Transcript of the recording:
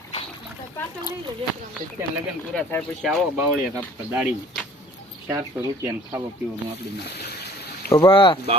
પાછળ લઈ લેજો. સત્યન લગ્ન પૂરા થાય પછી આવો બાવળિયા કાપવા દાડી, 400 રૂપિયાનું ખાવા પીવાનું આપણી માટે. બાબા.